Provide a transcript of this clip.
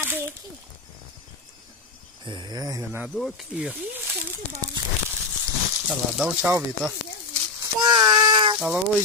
Aqui. É, já nadou aqui, ó. Isso, é muito bom. Olha lá, dá um tchau, Vitor. Tchau. Fala oi.